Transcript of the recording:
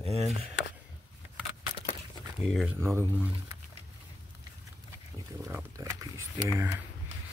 And here's another one. You can route that piece there.